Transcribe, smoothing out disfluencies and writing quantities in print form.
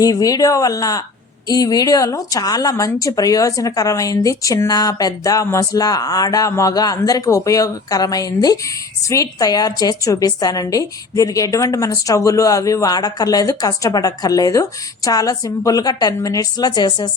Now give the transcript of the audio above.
ఈ వీడియోలో చాలా మంచి ప్రయోజనకరమైంది, చిన్న పెద్ద ముసల ఆడ మగ అందరికీ ఉపయోగకరమైంది స్వీట్ తయారు చేసి చూపిస్తానండి. దీనికి ఎటువంటి మన స్టవ్వులు అవి వాడక్కర్లేదు, కష్టపడక్కర్లేదు. చాలా సింపుల్గా 10 మినిట్స్లో చేసేసుకో.